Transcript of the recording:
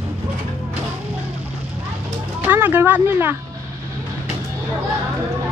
Ano nagawa nila?